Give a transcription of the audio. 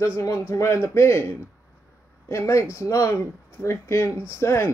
doesn't want to wear the beard. It makes no freaking sense.